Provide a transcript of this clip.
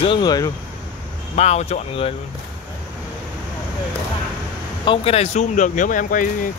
Giữa người luôn, bao trọn người luôn. Không, cái này zoom được nếu mà em quay.